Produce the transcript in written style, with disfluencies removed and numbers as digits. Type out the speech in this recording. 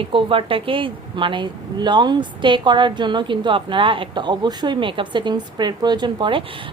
মেকওভারটাকে মানে long stay করার জন্য কিন্তু আপনারা একটা অবশ্যই মেকআপ সেটিং স্প্রের প্রয়োজন পড়ে।